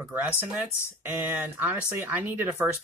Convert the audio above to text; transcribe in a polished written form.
Progress in it, and honestly, I needed a first